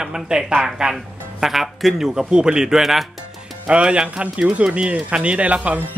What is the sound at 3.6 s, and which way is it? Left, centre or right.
Speech, right.